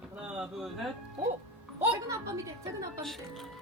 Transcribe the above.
하나, 둘, 셋. 작은 아빠 밑에, 작은 아빠 밑에.